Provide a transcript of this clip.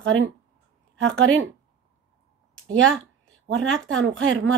Qarin ha qarin yaa war naagtaanu khayr ma.